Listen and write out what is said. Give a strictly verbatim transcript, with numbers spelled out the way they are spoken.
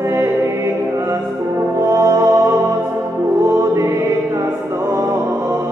Make us Lord, who make us Lord.